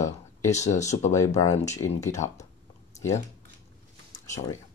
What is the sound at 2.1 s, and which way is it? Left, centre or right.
Speech, left.